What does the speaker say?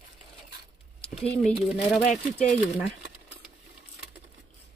ที่มีอยู่ในละแวกที่เจอยู่นะ